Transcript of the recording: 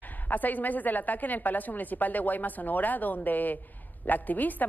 A 6 meses del ataque en el Palacio Municipal de Guaymas, Sonora, donde la activista